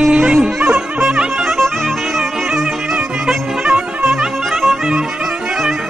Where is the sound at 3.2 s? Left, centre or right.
Right.